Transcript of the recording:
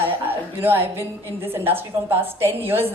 I've been in this industry from past 10 years.